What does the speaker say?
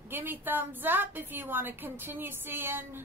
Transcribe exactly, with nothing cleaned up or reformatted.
Give me thumbs up if you want to continue seeing.